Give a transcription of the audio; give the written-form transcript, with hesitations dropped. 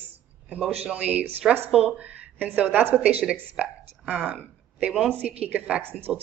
Emotionally stressful. And so that's what they should expect. They won't see peak effects until